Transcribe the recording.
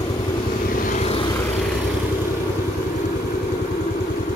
(no speech)